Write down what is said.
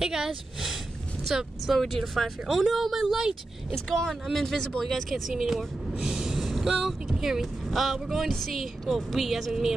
Hey guys, what's up? It's Luigi 5 here. Oh no, my light! It's gone. I'm invisible. You guys can't see me anymore. Well, you can hear me. We're going to see, well, we as in me and